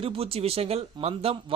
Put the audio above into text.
சிறுபூச்சி விஷங்கள், மந்தம்.